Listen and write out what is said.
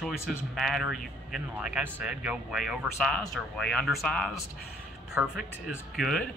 Choices matter. You can, like I said, go way oversized or way undersized. Perfect is good.